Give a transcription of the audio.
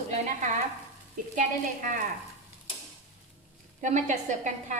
สุกแล้วนะคะ ปิดแก๊สได้เลยค่ะ เรามาจัดเสิร์ฟกันค่ะ